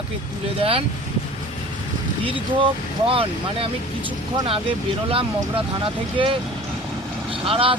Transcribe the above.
তুলে দেন। দীর্ঘক্ষণ, মানে আমি কিছুক্ষণ আগে বেরোলাম মগরা থানা থেকে, সারা